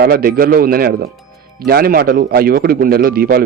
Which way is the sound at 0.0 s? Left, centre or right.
Right.